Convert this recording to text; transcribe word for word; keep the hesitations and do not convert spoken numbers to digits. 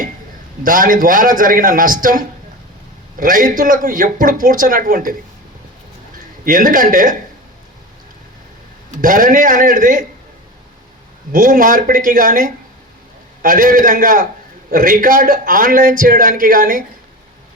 దాని ద్వారా జరిగిన నష్టం రైతులకు ఎప్పుడు పూడ్చనటువంటిది. ఎందుకంటే ధరణి అనేది భూ మార్పిడికి కానీ, అదేవిధంగా రికార్డు ఆన్లైన్ చేయడానికి కానీ.